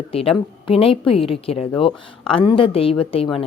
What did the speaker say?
பிணைப்பு இருக்கிறதோ அந்த தெய்வத்தை.